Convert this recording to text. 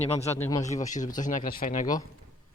Nie mam żadnych możliwości, żeby coś nagrać fajnego.